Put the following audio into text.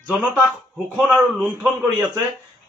জনতাক শোষণ আৰু লুণ্ঠন কৰি আছে।